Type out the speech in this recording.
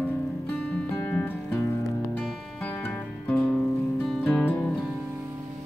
(no speech)